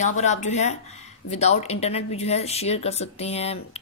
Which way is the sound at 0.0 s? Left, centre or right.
Centre.